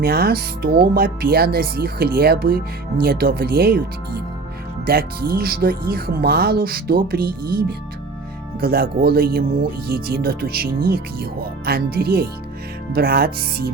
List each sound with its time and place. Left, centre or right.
0.0 s speech: right
8.6 s speech: right